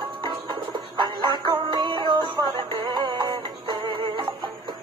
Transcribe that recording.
Baila conmigo suavemente.